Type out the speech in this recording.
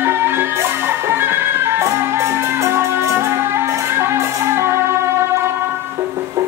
(no speech)